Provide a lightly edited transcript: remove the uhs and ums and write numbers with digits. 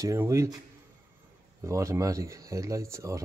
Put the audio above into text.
Steering wheel with automatic headlights,